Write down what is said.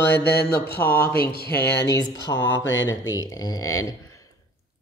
And then the popping candies pop in at the end.